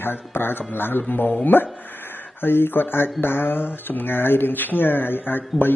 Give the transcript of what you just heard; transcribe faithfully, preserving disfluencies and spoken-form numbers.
ហៅប្រើកម្លាំងល្មមណា ហើយគាត់អាចដើរចម្ងាយរៀងឆ្ងាយអាចបី។